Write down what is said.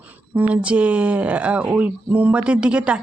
যে ওই মোমবাতির দিকে।